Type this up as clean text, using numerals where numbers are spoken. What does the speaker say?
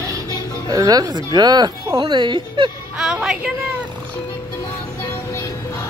That's good pony. Oh my goodness.